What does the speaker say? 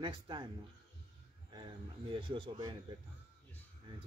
Next time no, meyɛ sure sɛ ɔbɛyɛ no better. Nti.